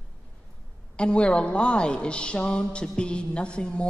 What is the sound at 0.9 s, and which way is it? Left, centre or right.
A man's voice, centre.